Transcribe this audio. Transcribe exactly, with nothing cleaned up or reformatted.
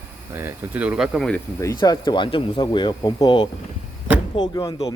네, 전체적으로 깔끔하게 됐습니다. 이 차 진짜 완전 무사고예요. 범퍼 범퍼 교환도.